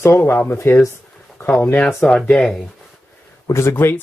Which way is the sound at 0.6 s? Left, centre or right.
Left.